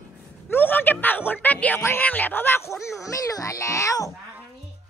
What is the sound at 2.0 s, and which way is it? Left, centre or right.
Speech, left.